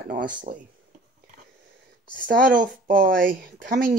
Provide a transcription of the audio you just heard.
Nicely. Start off by coming